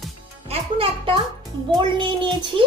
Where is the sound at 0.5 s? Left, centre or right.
Right.